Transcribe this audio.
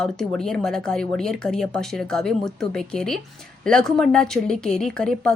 Maruti Wadiyar, ಮಲಕಾರಿ Wadiyar, Kariyappa ಶಿರಗಾವೆ, Muthu Bekkeri, ಲಘುಮಣ್ಣ ಚೆಳ್ಳಿಕೇರಿ, Kareppa.